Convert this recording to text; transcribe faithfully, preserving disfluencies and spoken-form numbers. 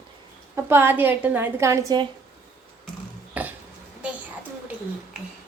അപ്പോൾ ആദ്യമായിട്ട് ഞാൻ ഇത് കാണിച്ചേ. ദേ, അതും കൂടി നിൽക്ക്.